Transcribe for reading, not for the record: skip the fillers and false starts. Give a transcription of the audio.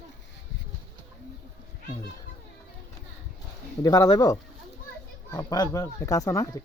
এটা পারা যাইব? পার পার। কাঁচা না?